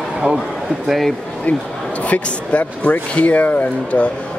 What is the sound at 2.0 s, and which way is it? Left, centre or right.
Speech, left.